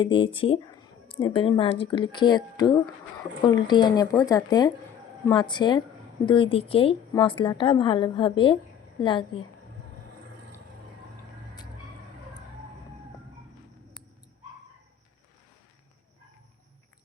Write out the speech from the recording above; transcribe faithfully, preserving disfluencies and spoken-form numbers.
দিয়েছি। এবারে মাছগুলিকে একটু উল্টিয়ে নেব যাতে মাছের দুই দিকেই মশলাটা ভালোভাবে লাগে।